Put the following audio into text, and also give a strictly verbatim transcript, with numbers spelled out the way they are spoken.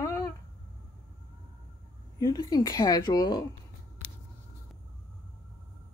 You're looking casual.